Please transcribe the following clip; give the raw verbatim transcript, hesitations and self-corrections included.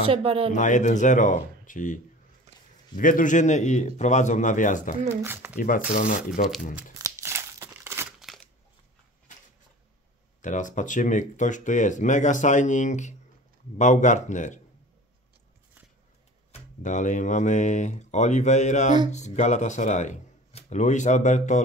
Na jeden zero, czyli dwie drużyny i prowadzą na wyjazdach. No. I Barcelona, i Dortmund. Teraz patrzymy, ktoś to jest. Mega signing Baumgartner. Dalej mamy Oliveira z Galatasaray. Luis Alberto.